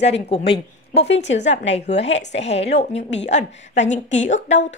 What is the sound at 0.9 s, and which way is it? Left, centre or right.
Speech, left.